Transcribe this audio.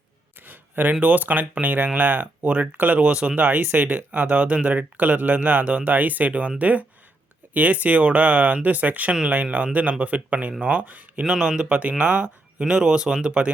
ரெண்டு hose connect பண்ணிக்கிறாங்களே. ஒரு red colour hose வந்து ஐ சைடு, அதாவது இந்த ரெட் கலர்லேருந்து அதை வந்து ஐ சைடு வந்து ஏசியோட வந்து செக்ஷன் லைனில் வந்து நம்ம ஃபிட் பண்ணிடணும். இன்னொன்று வந்து பார்த்திங்கன்னா, இன்னொரு ஓஸ் வந்து பார்த்திங்கன்னா.